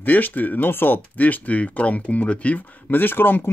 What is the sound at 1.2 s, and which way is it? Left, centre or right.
Speech, left.